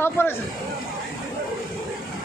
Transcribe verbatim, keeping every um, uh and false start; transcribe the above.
Operation.